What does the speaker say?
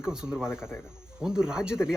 ಒಂದು ಸುಂದರವಾದ ಕಥೆ ಇದೆ. ಒಂದು ರಾಜ್ಯದಲ್ಲಿ.